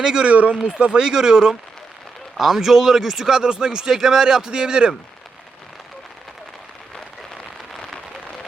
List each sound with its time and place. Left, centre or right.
0.0 s speech: centre
0.3 s speech: right
0.9 s speech: centre
6.9 s a sound: centre